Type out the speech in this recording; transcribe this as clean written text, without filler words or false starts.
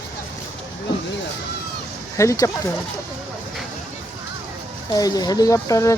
Helicopter, এই যে হেলিকপ্টারের।